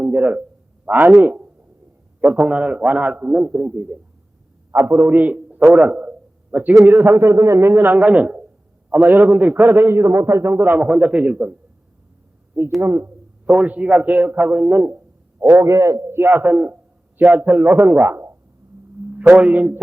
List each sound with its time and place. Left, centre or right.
0.0 s a man's voice: right
5.7 s a sound: centre
6.8 s a man's voice: right
10.6 s a man's voice: right
12.8 s a man's voice: right
13.4 s a man's voice: right
15.5 s a man's voice: right
19.1 s a man's voice: right